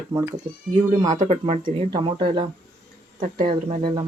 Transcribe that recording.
ಮಾಡ್ಕೊತೀನಿ. ಈರುಳ್ಳಿ ಮಾತ್ರ ಕಟ್ ಮಾಡ್ತೀನಿ, ಟೊಮೊಟೊ ಎಲ್ಲ ತಟ್ಟೆ ಅದ್ರ ಮೇಲೆಲ್ಲ.